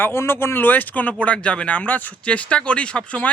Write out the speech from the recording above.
অন্য কোনো লোয়েস্ট কোনো প্রোডাক্ট যাবে না। আমরা চেষ্টা করি সবসময়।